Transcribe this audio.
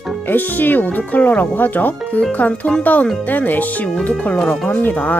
애쉬 우드 컬러라고 하죠. 그윽한 톤다운된 애쉬 우드 컬러라고 합니다.